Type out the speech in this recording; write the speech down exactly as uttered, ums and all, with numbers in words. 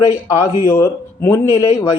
ஆகியோர் முன்னிலை.